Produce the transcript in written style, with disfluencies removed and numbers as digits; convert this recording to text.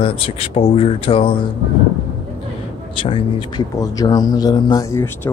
That's exposure to all the Chinese people's germs that I'm not used to.